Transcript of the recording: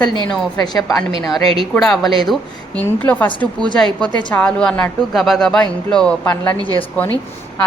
అసలు నేను fresh up and mean ready కూడా అవ్వలేదు. ఇంట్లో ఫస్ట్ పూజ అయిపోతే చాలు అన్నట్టు గబగబా ఇంట్లో పనులన్నీ చేసుకొని.